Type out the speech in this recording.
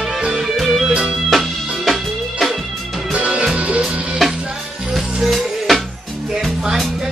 Can't find.